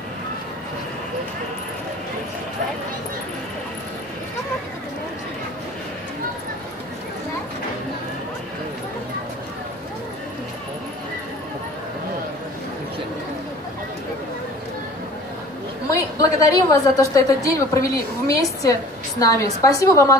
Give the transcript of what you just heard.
Мы благодарим вас за то, что этот день вы провели вместе с нами. Спасибо вам.